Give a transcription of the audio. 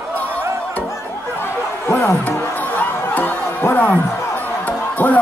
Hold on. Hold on. Hold on.